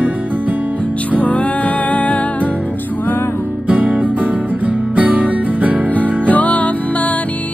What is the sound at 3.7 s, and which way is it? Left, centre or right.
Music, right.